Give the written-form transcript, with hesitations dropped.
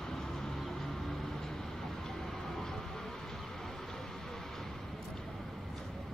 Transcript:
(no speech)